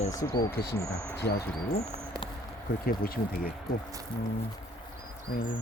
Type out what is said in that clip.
쓰고 계십니다. 지하수로. 그렇게 보시면 되겠고.